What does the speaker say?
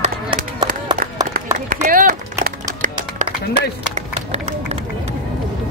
संदेश.